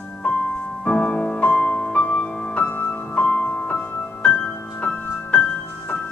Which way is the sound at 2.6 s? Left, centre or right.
Left.